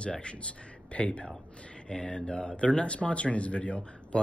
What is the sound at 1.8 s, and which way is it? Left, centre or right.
Speech, left.